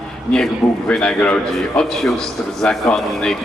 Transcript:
Niech Bóg wynagrodzi od sióstr zakonnych.